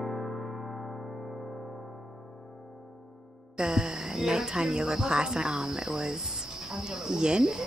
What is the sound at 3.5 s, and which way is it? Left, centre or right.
Speech, centre.